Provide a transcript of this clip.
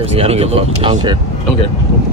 I don't give a fuck. I don't care. I don't care.